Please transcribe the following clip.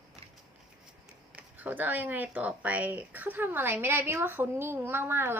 เขาจะเอายังไงต่อไป เขาทำอะไรไม่ได้บี้ว่าเขานิ่งมากๆแล้ว